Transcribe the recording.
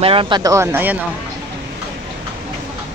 Meron pa doon. Ayan oh.